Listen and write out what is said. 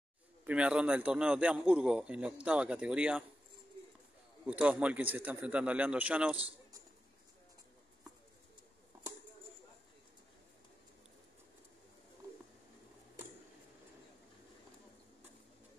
Primera ronda del torneo de Hamburgo en la octava categoría. Gustavo Smolkin se está enfrentando a Leandro Llanos.